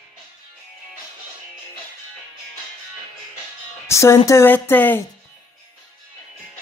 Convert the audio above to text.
Syntyy ettei.